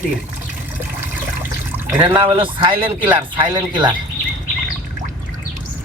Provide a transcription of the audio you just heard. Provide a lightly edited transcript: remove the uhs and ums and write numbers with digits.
এটার নাম হলো silent killer, silent killer.